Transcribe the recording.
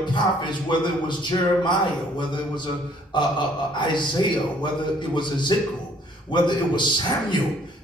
Prophets, whether it was Jeremiah, whether it was Isaiah, whether it was Ezekiel, whether it was Samuel.